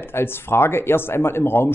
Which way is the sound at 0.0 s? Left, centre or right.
Left.